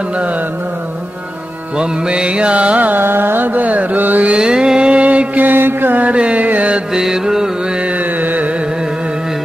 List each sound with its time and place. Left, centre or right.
1.8 s music: centre
3.0 s carnatic music: right
4.4 s mantra: centre; by 6.1 s right
6.1 s carnatic music: right
6.9 s mantra: centre
7.8 s carnatic music: right